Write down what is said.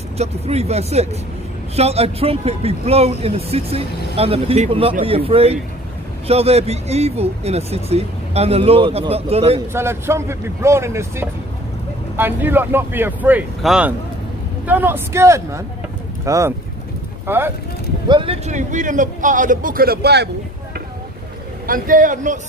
Chapter 3, verse 6. Shall a trumpet be blown in the city, and the people not be afraid? Shall there be evil in a city, and the Lord have not done it? Shall a trumpet be blown in the city, and you lot not be afraid? Can't. They're not scared, man. Can't. Alright? We're literally reading out of the book of the Bible, and they are not